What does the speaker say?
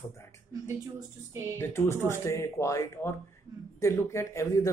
For that. They choose to stay They choose to quiet. Stay quiet, or they look at every other.